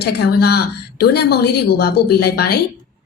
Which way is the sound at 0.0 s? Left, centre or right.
Left.